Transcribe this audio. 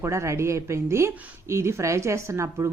కూడా రెడీ అయిపోయింది. ఇది ఫ్రై చేస్తున్నప్పుడు.